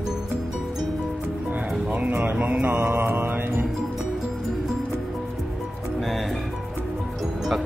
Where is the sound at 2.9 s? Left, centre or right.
Right.